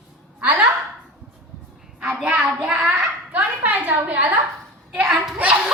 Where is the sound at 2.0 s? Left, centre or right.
Centre.